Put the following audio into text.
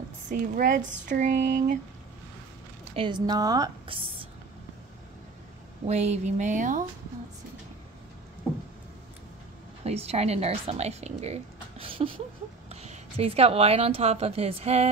Let's see, red string is Knox. Wavy male. Let's see. Oh, he's trying to nurse on my finger. So he's got white on top of his head.